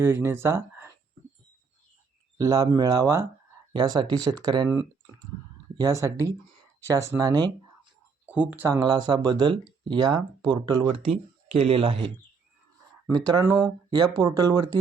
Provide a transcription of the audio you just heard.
योजनेचा लाभ मिळावा यासाठी शासनाने खूप चांगला असा बदल या पोर्टलवरती केलेला आहे. मित्रांनो, या पोर्टलवरती.